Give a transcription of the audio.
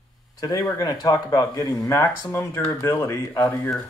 Today we're going to talk about getting maximum durability out of your